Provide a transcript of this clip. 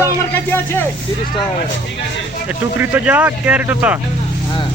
আমার কাছে আছে। 30 টাকা করে। টুকরি তো যা, ক্যারেটও তা। হ্যাঁ।